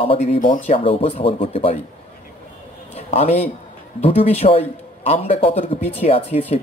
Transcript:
আমাদের এই মঞ্চে আমরা উপস্থাপন করতে পারি। আমি দুটো বিষয়, আমরা কতটুকু পিছিয়ে আছি সে।